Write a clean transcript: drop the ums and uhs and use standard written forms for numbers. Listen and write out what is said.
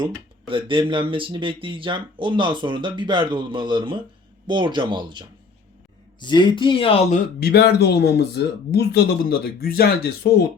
Demlenmesini bekleyeceğim. Ondan sonra da biber dolmalarımı borcama alacağım. Zeytinyağlı biber dolmamızı buzdolabında da güzelce soğuttuk.